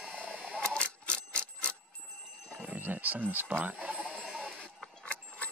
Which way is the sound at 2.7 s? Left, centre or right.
Right.